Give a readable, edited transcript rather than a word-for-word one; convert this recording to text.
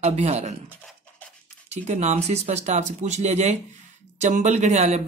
अभ्यारण्य। ठीक है, नाम से स्पष्ट आपसे पूछ लिया जाए चंबल घड़ियाल।